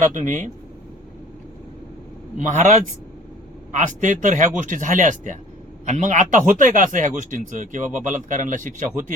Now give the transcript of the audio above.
तुम्ही महाराज असते तर ह्या गोष्टी झाल्या असत्या. आणि मग आता होतंय का असं ह्या गोष्टींचं की बाबा बलात्कारांना शिक्षा होती?